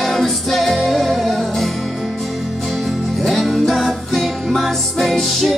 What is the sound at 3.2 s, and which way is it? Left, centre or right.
Music, centre.